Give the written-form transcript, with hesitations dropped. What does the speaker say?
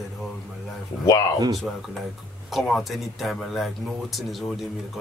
All my life. Wow. So I could like come out anytime I like. No thing is holding me.